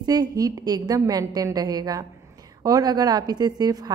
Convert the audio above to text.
इससे हीट एकदम मेंटेन रहेगा। और अगर आप इसे सिर्फ